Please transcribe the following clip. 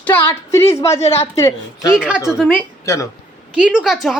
38 বাজে রাত্রে, কি খাচ্ছ তুমি? কেন কি লুকাচ্ছ?